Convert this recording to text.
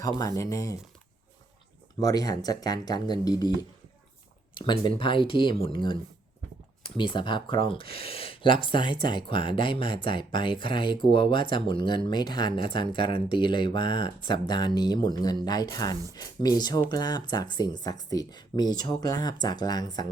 เข้ามาแน่ ๆ บริหารจัดการการเงินดีๆ มันเป็นไพ่ที่หมุนเงิน มีสภาพคล่อง รับซ้ายจ่ายขวาได้มาจ่ายไป ใครกลัวว่าจะหมุนเงินไม่ทัน อาจารย์การันตีเลยว่า สัปดาห์นี้หมุนเงินได้ทัน มีโชคลาภจากสิ่งศักดิ์สิทธิ์ มีโชคลาภจากลางสัง